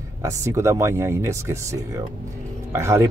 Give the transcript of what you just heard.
Às 5 da manhã, inesquecível. Mas ralei.